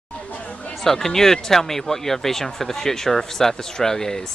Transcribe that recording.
So can you tell me what your vision for the future of South Australia is?